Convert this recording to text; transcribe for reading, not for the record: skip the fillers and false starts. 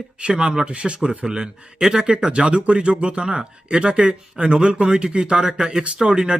সে মামলাটা শেষ করে ফেললেন। এটাকে একটা জাদুকরী যোগ্যতা না? এটাকে নোবেল কমিটি কি তার একটা এক্সট্রাঅর্ডিনারি